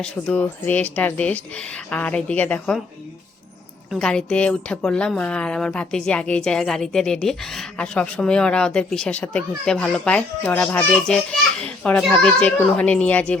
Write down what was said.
শুধু রেস্ট আর রেস্ট। আর এদিকে দেখো গাড়িতে উঠে পড়লাম, আর আমার ভাতিজি আগেই যায় গাড়িতে রেডি। আর সবসময় ওরা ওদের পিসার সাথে ঘুরতে ভালো পায়। ওরা ভাবে যে কোনোখানে নিয়ে যাব।